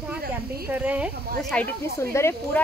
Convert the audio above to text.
Camping कर रहे हैं, वो साइड इतनी सुंदर है पूरा।